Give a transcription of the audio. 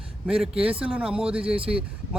మీరు కేసులు నమోదు చేసి.